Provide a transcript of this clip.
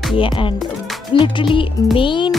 किए and literally main.